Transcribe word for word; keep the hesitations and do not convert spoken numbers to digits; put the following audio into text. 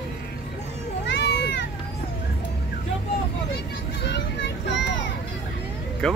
Jump off of it! Come